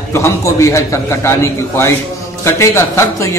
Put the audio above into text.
तो हमको भी है सर कटाने की ख्वाहिश, कटेगा सर तो ये।